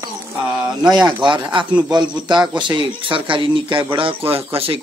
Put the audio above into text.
नयाँ घर आफ्नो बलबुता कसै सरकारी निकायबाट कसै।